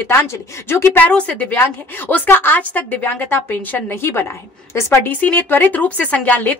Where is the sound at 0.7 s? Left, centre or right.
Left.